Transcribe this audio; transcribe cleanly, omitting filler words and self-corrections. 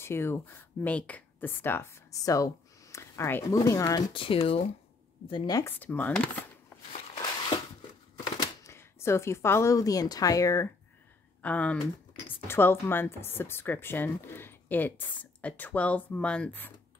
To make the stuff. So, all right, moving on to the next month. So if you follow the entire 12-month subscription, it's a 12-month.